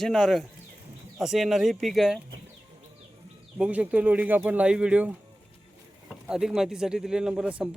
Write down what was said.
नारळ असं येणार हे पीक आहे. बघू शकतो लोडिंग आपण लाईव्ह व्हिडिओ. अधिक माहितीसाठी दिलेल्या नंबरला संपर्क.